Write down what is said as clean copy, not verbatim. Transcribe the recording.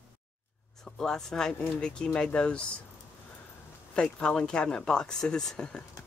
So last night, me and Vicki made those fake filing cabinet boxes.